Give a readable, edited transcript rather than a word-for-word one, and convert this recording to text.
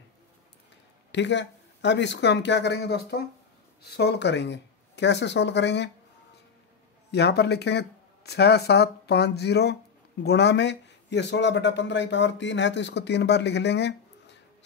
ठीक है। अब इसको हम क्या करेंगे दोस्तों, सोल्व करेंगे। कैसे सोल्व करेंगे, यहाँ पर लिखेंगे 6750 गुणा में ये 16/15 की पावर 3 है तो इसको 3 बार लिख लेंगे।